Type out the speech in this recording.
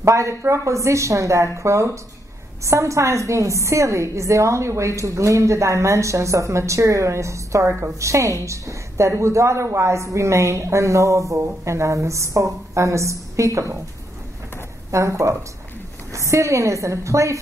By the proposition that, quote, sometimes being silly is the only way to glean the dimensions of material and historical change that would otherwise remain unknowable and unspeakable, unquote. Silliness and